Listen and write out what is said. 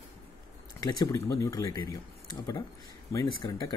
கிளச்சை பிடிக்கும்போது neutral light எரியும். அப்போனா மைனஸ் கரண்ட்டை.